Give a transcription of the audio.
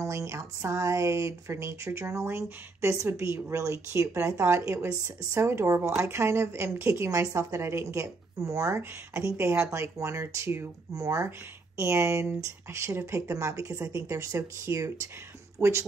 Outside for nature journaling, this would be really cute, but I thought it was so adorable. I kind of am kicking myself that I didn't get more. I think they had like one or two more, and I should have picked them up because I think they're so cute, which